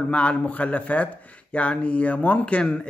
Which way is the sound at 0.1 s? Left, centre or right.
Left.